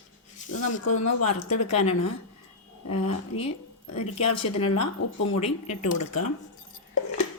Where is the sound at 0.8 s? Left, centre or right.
Left.